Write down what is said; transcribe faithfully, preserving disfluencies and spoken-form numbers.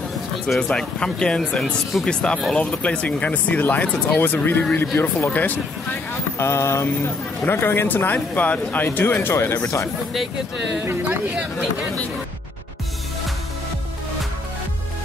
So there's like pumpkins and spooky stuff all over the place. You can kind of see the lights. It's always a really, really beautiful location. Um, we're not going in tonight, but I do enjoy it every time. Naked, uh,